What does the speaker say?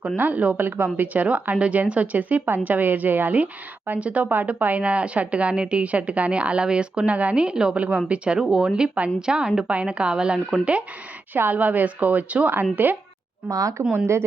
లోపలికి పంపించారు. And gents వచ్చేసి పంచ వేర్ చేయాలి. పంచతో పాటు పైన షర్ట్ కానీ టీ షర్ట్ కానీ అలా వేసుకున్నా కానీ లోపలికి పంపించారు. ఓన్లీ పంచ అండ్ పైన కావాలనుకుంటే శాల్వా వేసుకోవచ్చు, అంతే. మాకు ముందే.